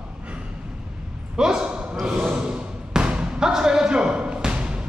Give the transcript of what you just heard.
Hus? Hajime, let's go.